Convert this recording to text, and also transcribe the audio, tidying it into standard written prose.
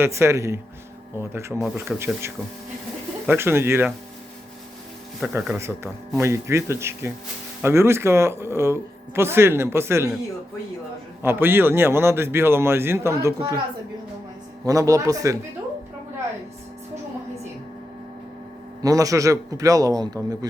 Сергій. О, так що матушка в чепчику. Так що неділя. Така красота. Мої квіточки. А Віруська посильним, посильним. Поїла, поїла вже. А, поїла? Ні, вона десь бігала в магазин там докупила. Вона два рази бігала в магазин. Вона була каже, посильна. піду, прогуляюсь, схожу в магазин. Ну вона що ж купляла вам там якусь.